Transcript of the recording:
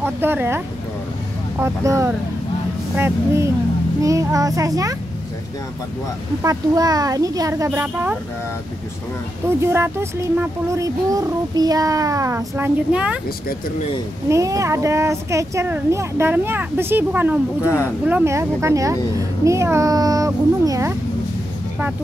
Outdoor ya. Outdoor. Red Wing. Ini size-nya? Size-nya 42. 42. Ini di harga berapa, Om? Harga 7,5. Rp750.000. Selanjutnya? Ini Skechers nih. Ini ada Skechers. Ini dalamnya besi bukan, Om? Bukan. Ujung. Belum ya, bukan ya. Ini gunung ya. Sepatu.